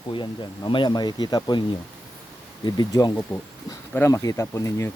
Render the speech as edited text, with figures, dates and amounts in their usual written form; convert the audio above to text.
Po yan dyan. Mamaya makikita po ninyo. Bibidyoan ko po para makita po ninyo.